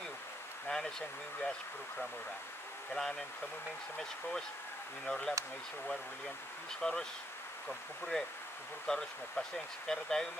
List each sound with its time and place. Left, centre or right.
0.7 s speech: centre
2.9 s speech: centre
6.8 s speech: centre
8.9 s speech: centre